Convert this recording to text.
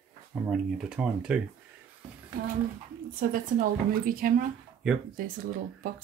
I'm running out of time too. So that's an old movie camera. Yep. There's a little box.